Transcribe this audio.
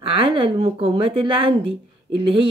على المقاومات اللي عندي اللي هي.